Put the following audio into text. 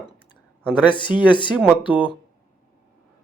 ಅಂದರೆ CSC ಮತ್ತು.